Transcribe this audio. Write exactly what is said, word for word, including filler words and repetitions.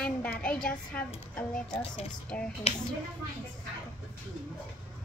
I'm bad. I just have a little sister who's.